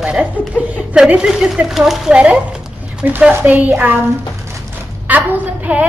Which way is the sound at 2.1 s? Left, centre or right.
Centre.